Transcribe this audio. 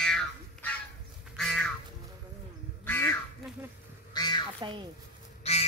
អត់ទេ។